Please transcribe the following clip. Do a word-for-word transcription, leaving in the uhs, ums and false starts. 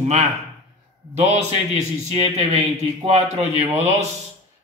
Sumar. doce, diecisiete, veinticuatro, llevo dos.